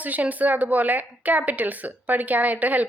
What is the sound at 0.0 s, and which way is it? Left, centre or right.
A woman's voice, right.